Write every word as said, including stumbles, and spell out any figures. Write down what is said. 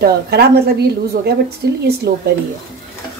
ख़राब मतलब ये लूज़ हो गया, बट स्टिल ये स्लो पर ही है।